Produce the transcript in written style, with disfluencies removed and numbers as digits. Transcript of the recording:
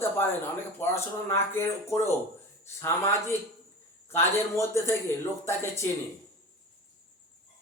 পারে না। অনেকে পড়াশোনা না করেও সামাজিক কাজের মধ্যে থেকে লোক তাকে চেনে।